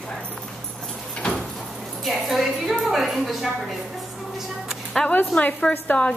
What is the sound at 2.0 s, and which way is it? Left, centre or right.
A woman's voice, centre.